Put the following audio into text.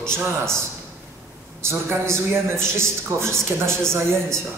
Czas. Zorganizujemy wszystko, wszystkie nasze zajęcia.